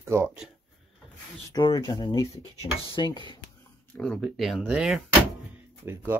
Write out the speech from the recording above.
Got storage underneath the kitchen sink, a little bit down there. We've got